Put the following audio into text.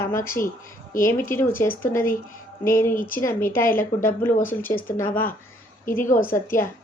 కామాక్షి, ఏమిటి నువ్వు చేస్తున్నది? నేను ఇచ్చిన మిఠాయిలకు డబ్బులు వసూలు చేస్తున్నావా? ఇదిగో సత్య.